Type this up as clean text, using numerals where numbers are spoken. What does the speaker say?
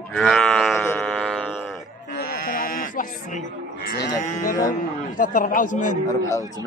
91. 90,000 درهم. عطات 84. 84.